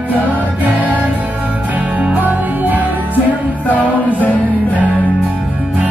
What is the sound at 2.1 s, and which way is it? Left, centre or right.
Music, right.